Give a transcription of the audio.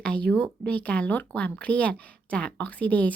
อายุด้วยการลดความเครียดจากออกซิเด